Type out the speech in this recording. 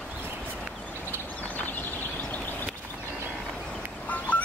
(no speech)